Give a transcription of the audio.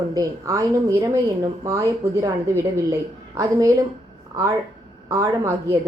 கொண்டேன். ஆயினும் இறைமை என்னும் மாயப் புதிரானது விடவில்லை. அது மேலும் ஆழமாகியது.